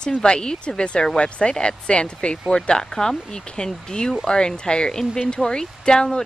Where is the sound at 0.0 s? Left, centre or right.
Centre.